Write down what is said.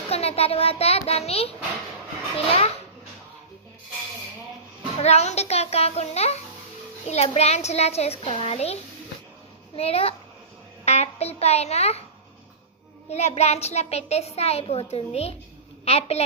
చేసుకున్న తర్వాత దాన్ని ఇలా రౌండ్గా కాకుండా ఇలా బ్రాంచ్లా చేసుకోవాలి. మీరు యాపిల్ పైన ఇలా బ్రాంచ్లా పెట్టేస్తే అయిపోతుంది యాపిల్.